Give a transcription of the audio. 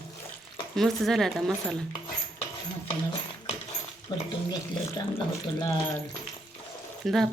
मस्त झाला आता मसाला. मसाला परतून घेतल्यावर चांगला होतो लाल. 10.